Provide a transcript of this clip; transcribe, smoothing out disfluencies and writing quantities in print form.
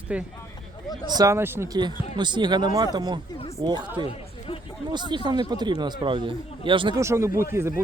Саночники. Ну, сніга нема, тому. Ох ти. Ну, сніг нам не потрібно насправді. Я ж не кажу, що вони будуть їздити.